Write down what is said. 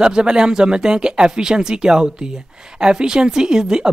सबसे पहले हम समझते हैं कि एफिशिएंसी क्या होती है। Efficiency is the